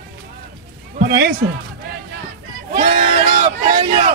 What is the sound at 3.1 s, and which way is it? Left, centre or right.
Speech, right.